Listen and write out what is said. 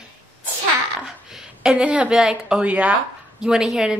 Cha. And then he'll be like, oh yeah? You want to hear an